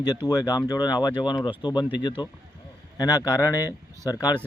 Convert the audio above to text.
જતું હોય, ગામજનોને આવવા જવાનો રસ્તો બંધ થઈ જતો, એના કારણે સરકાર.